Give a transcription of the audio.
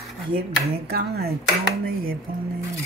Yep mè gáng e jó mé yepóng nø.